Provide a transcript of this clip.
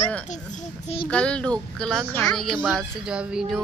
कल ढोकला खाने के बाद से जो है वीडियो।